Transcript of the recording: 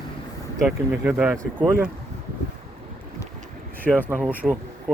Так він виглядає, цей колір. Ще раз наголошу.